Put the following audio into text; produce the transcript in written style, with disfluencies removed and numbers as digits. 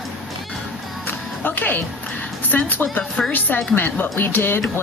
Okay, since with the first segment what we did